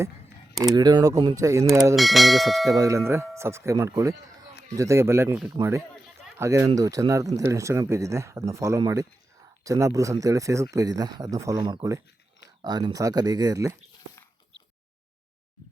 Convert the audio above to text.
ಈ ವಿಡಿಯೋ ನೋಡೋಕ್ಕೂ ಮುಂಚೆ ಇನ್ನೂ ಯಾರಾದರೂ ನನ್ನ ಚಾನಲ್ಗೆ ಸಬ್ಸ್ಕ್ರೈಬ್ ಆಗಿಲ್ಲ ಅಂದರೆ ಸಬ್ಸ್ಕ್ರೈಬ್ ಮಾಡ್ಕೊಳ್ಳಿ, ಜೊತೆಗೆ bell icon click ಮಾಡಿ. ಹಾಗೆ ನಂದು ಚೆನ್ನಾರ್ತ್ ಅಂತೇಳಿ ಇನ್ಸ್ಟಾಗ್ರಾಮ್ ಪೇಜ್ ಇದೆ, ಅದನ್ನ ಫಾಲೋ ಮಾಡಿ. ಚೆನ್ನ ಬ್ರೂಸ್ ಅಂತೇಳಿ ಫೇಸ್ಬುಕ್ ಪೇಜ್ ಇದೆ, ಅದನ್ನ ಫಾಲೋ ಮಾಡ್ಕೊಳ್ಳಿ. ನಿಮ್ಮ ಸಹಕಾರ ಹೀಗೆ ಇರಲಿ.